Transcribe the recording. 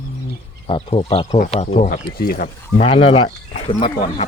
ปาดโทษปาดโทษปาดโทษ ครับ FC ครับ มาแล้วล่ะ เพิ่นมาตอนรับ